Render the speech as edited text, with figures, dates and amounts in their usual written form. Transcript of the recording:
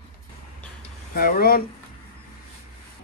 Power on.